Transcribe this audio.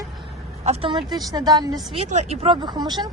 Автоматичне дальнє світло і пробіг у машинки.